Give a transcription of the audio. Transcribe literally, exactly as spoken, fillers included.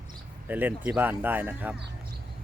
ไปเล่นที่บ้านได้นะครับ